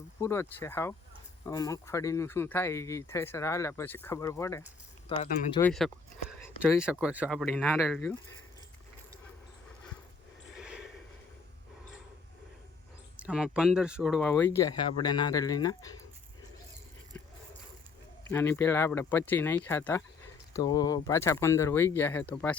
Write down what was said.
પૂરો જ છે હાવ. મગફળીનું શું થાય એ થ્રેસર હાલે પછી ખબર પડે. તો આ તમે જોઈ શકો છો આપણી નારેલિયું. આમાં 15 છોડવા હોઈ ગયા છે આપણે નારેલીના. આની પહેલાં આપણે 25 નાખ્યા હતા, તો પાછા 15 હોઈ ગયા છે, તો પાછા.